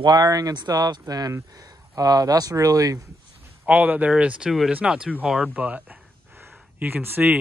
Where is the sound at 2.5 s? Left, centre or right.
Right.